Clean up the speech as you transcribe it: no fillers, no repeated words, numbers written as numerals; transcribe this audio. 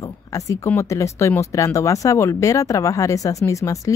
Así como te lo estoy mostrando, vas a volver a trabajar esas mismas